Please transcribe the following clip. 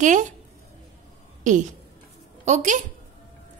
Ka. Okay.